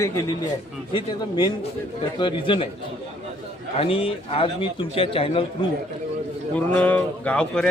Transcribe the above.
केलेली आहे. हे त्याचं मेन त्याचं रिझन आहे. आणि आज मी तुमच्या चॅनल थ्रू पूर्ण गावकऱ्या.